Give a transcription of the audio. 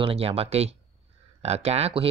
Lên vàng Baki. Cá của Hiếu.